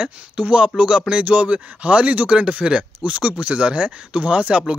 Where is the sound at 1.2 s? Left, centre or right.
Right.